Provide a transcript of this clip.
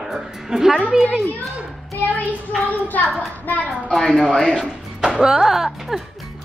How did we even? You're very strong with that metal. I know I am. What?